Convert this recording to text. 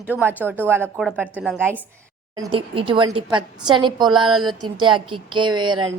మా చోటు వాళ్ళకు కూడా పెడుతున్నాం గైస్. ఇటువంటి పచ్చని పొలాలలో తింటే ఆ కిక్కే వేరండి.